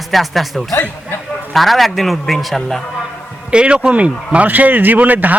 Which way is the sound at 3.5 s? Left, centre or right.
Right.